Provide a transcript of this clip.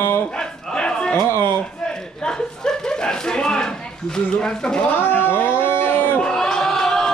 That's it. Uh-oh. That's the one. That's the one. Oh.